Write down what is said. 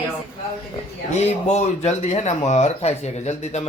ઈ બહુ જલ્દી હે ને આમ હરખાય છે કે જલ્દી તમે.